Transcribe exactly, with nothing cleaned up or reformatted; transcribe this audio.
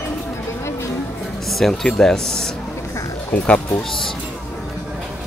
Cento e dez. Com capuz.